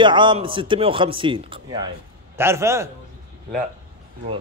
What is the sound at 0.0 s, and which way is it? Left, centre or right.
A man's voice, centre.